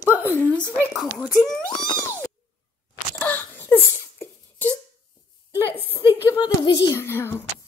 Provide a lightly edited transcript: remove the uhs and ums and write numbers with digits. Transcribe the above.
But who's recording me? Let's think about the video now.